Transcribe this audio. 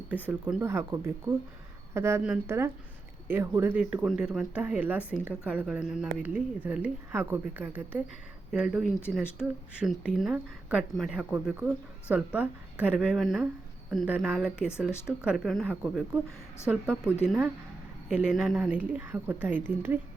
ಸುಲ್ಕೊಂಡು ಹಾಕೋಬೇಕು. ಅದಾದ ನಂತರ ಹುರಿದಿಟ್ಟುಕೊಂಡಿರುವಂತಹ ಎಲ್ಲ ಶೇಂಗಾ ಕಾಳುಗಳನ್ನು ನಾವಿಲ್ಲಿ ಇದರಲ್ಲಿ ಹಾಕೋಬೇಕಾಗತ್ತೆ. 2 ಇಂಚಿನಷ್ಟು ಶುಂಠಿನ ಕಟ್ ಮಾಡಿ ಹಾಕೋಬೇಕು. ಸ್ವಲ್ಪ ಕರಿಬೇವನ್ನು ಒಂದು 4 ಎಸಲಷ್ಟು ಕರಿಬೇವನ್ನು ಹಾಕೋಬೇಕು. ಸ್ವಲ್ಪ ಪುದೀನ ಎಲೆನ ನಾನಿಲ್ಲಿ ಹಾಕೋತಾ ಇದ್ದೀನಿ ರೀ.